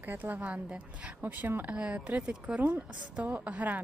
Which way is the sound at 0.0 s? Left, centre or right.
Right.